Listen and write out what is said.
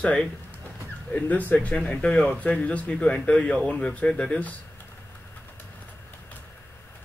In this section, enter your website. You just need to enter your own website, that is.